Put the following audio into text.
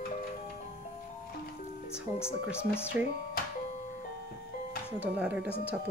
This holds the Christmas tree so the ladder doesn't topple.